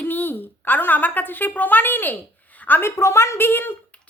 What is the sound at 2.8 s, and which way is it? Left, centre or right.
Speech, left.